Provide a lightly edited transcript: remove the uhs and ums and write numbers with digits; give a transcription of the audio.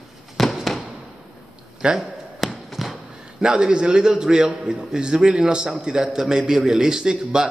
Okay? Now there is a little drill. It's really not something that may be realistic, but